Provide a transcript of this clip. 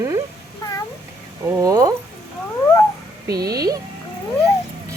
O P.